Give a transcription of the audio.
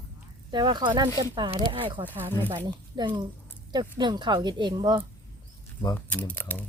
แต่ว่าเขาน้ำจำปาได้อ้ายขอถามในบัดนี้เรื่องเจะเรื่องข้าวกินเองบ่ บ่กินนำเขา.